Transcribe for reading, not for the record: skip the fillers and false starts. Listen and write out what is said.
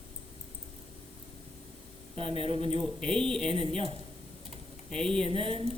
그 다음에 여러분 요 AN은요. AN은